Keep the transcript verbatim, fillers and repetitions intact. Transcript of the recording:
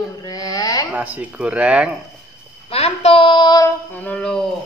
Goreng. Nasi goreng. Mantul. Ngono lho.